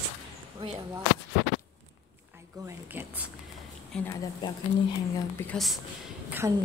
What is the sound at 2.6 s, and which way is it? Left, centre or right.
Speech, centre.